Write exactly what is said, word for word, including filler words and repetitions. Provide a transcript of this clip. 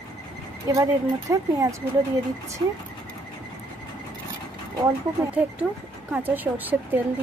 এবার এর মধ্যে পেঁয়াজগুলো দিয়ে দিচ্ছি। অল্প মধ্যে একটু কাঁচা সর্ষের তেল।